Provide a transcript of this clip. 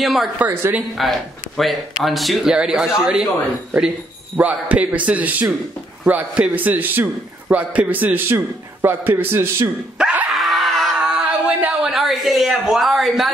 Me and Mark first. Ready? All right. Wait, on shoot? Yeah, ready? On shoot, ready? Going? Ready? Rock, paper, scissors, shoot. Rock, paper, scissors, shoot. Rock, paper, scissors, shoot. Rock, paper, scissors, shoot. Ah, I win that one. All right. Yeah, boy. All right, Matt.